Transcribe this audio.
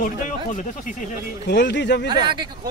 खोल देते इसको शीशे से। खोल दी जब भी।